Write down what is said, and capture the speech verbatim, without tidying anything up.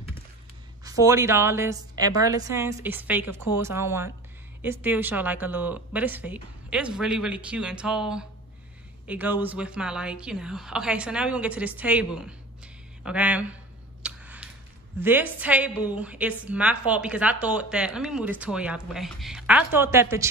forty dollars at Burlington's. It's fake, of course. I don't want, it still show like a little, but it's fake. It's really, really cute and tall. It goes with my, like, you know. Okay, so now we're gonna get to this table, okay? This table is my fault because I thought that, let me move this toy out the way. I thought that the